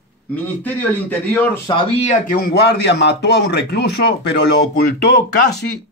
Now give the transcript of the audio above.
Ministerio del Interior sabía que un guardia mató a un recluso, pero lo ocultó casi.